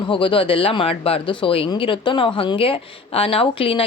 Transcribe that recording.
ಹೋಗೋದು ಅದೆಲ್ಲ ಮಾಡಬಾರ್ದು. ಸೊ ಹೆಂಗಿರುತ್ತೋ ನಾವು ಹಾಗೆ ನಾವು ಕ್ಲೀನಾಗಿ.